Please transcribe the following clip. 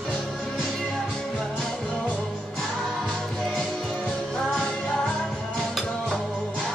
My Lord. My Lord.